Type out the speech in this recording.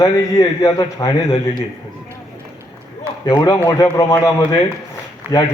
राजधानी जी आहे ती आता ठाणे झालेली आहे. एवढ्या मोठ्या प्रमाणामध्ये या.